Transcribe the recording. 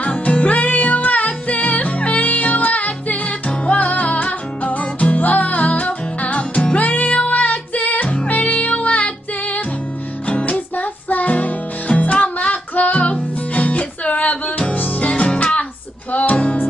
I'm radioactive, radioactive. Whoa, whoa. I'm radioactive, radioactive. I raise my flag, on my clothes. It's a revolution, I suppose.